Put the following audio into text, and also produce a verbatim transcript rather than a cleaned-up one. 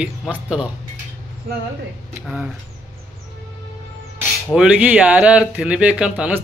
ಮಸ್ತ್ ಅದಾವ. ಚಲೋ ಅದಲ್ರಿ? ಹಾಂ, ಹೋಳ್ಗೆ ಯಾರ್ಯಾರು ತಿನ್ಬೇಕಂತ ಅನಿಸ್.